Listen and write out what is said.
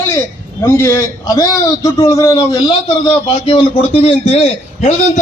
ಹೇಳಿ ನಮಗೆ ಅದೇ ದುಡ್ಡು ಉಳಿದ್ರೆ ನಾವು ಎಲ್ಲಾ ತರದ ಭಾಗ್ಯವನ್ನು ಕೊಡ್ತೀವಿ ಅಂತ ಹೇಳಿ ಹೇಳಿದಂತ.